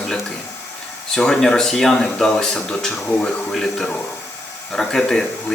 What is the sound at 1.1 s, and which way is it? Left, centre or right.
Speech, centre.